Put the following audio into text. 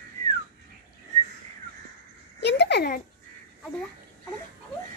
എന്ത് വരാൻ?